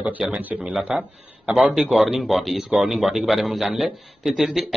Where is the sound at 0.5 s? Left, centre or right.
Right.